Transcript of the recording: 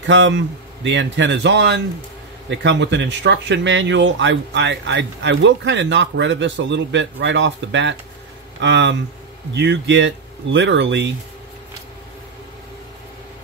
Come, the antenna's on. They come with an instruction manual. I will kind of knock Retevis a little bit right off the bat. You get literally